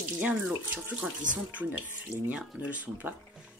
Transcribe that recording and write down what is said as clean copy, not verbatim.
Bien de l'eau, surtout quand ils sont tout neufs. Les miens ne le sont pas.